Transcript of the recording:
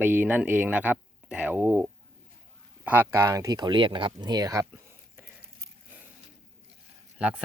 ปีนั่นเองนะครับ แถว ภาคกลางที่เขาเรียกนะครับนี่ครับ ลักษ